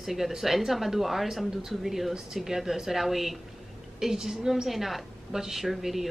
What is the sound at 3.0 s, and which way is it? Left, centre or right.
Speech, centre.